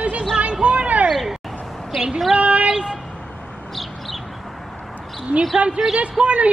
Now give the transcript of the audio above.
Use his hind quarters. Change your eyes. When you come through this corner,